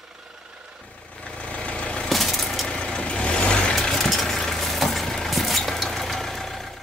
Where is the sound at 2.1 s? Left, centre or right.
Centre.